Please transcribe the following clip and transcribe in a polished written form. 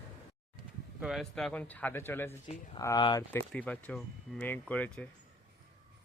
তো গাইস, তো এখন ছাদে চলে এসেছি, আর দেখতেই পাচ্ছ মেঘ করেছে।